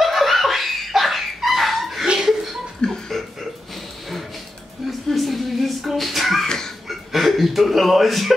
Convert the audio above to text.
10% de desconto em toda a loja.